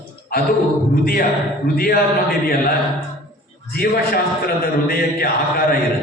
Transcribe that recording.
ಅದು ಹೃದಯ. ಹೃದಯ ಅನ್ನೋದಿದೆಯಲ್ಲ, ಜೀವಶಾಸ್ತ್ರದ ಹೃದಯಕ್ಕೆ ಆಕಾರ ಇರುತ್ತೆ.